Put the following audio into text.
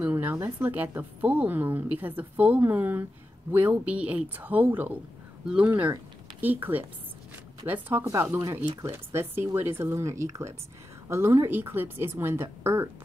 Moon. Now let's look at the full moon, because the full moon will be a total lunar eclipse. Let's talk about lunar eclipse. Let's see what is a lunar eclipse. A lunar eclipse is when the earth